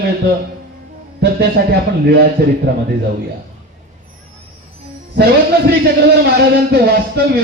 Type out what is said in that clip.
मिळतं? तर त्यासाठी आपण लीळा चरित्रामध्ये जाऊया. सर्वज्ञ श्री चक्रधर महाराजांचं वास्तव्य.